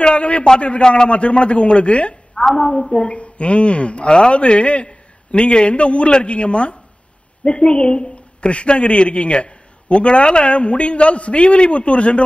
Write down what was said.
ஆண்டுகளாகவே பார்த்துட்டு இருக்காங்களாமா திருமணத்துக்கு உங்களுக்கு? ஆமாங்க சார். அதாவது நீங்க எந்த ஊர்ல இருக்கீங்கம்மா? கிருஷ்ணகிரி. கிருஷ்ணகிரி இருக்கீங்க. உங்களால முடிந்தால் ஸ்ரீவில்லிபுத்தூர் சென்று